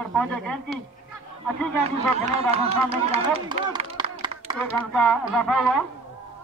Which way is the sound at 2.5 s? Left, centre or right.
Centre.